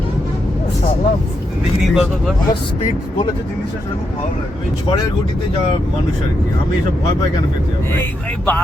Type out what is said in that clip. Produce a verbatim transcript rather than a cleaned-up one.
শালা। দেখি কত কর। আমার স্পিড বলে যে জিনিসটা সেটা খুব ভালো লাগে। আমি ঝড়ের গতিতে যাওয়া মানুষ আর কি, আমি এসব ভয় পাই কেন পেতে যাবো? এই ভাই।